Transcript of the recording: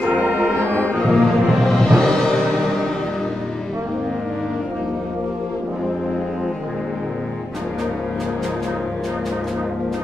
(no speech)